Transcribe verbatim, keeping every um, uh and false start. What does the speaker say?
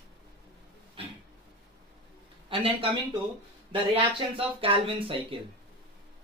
And then coming to the reactions of Calvin cycle.